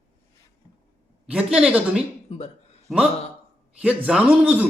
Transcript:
घेतले नाही का तुम्ही? बरं. मग हे जाणून बुजून.